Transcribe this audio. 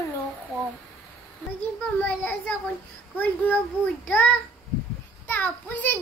Loko. Maging pamala sa akon gold nga Buddha. Tapos.